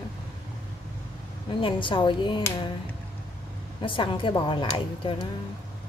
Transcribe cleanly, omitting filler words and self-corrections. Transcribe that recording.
Nó nhanh sôi với nó săn cái bò lại cho nó.